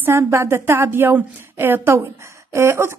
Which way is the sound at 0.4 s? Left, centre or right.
Right.